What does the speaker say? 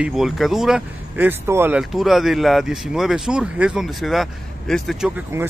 Y volcadura, esto a la altura de la 19 Sur, es donde se da este choque con